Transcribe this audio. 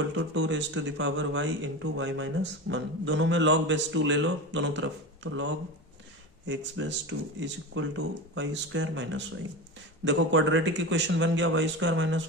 To 2 raise to the power y into y minus 1। दोनों में log base 2 ले लो दोनों तरफ, तो log x base 2 is equal to y square minus y। देखो, quadratic equation बन गया, y square minus।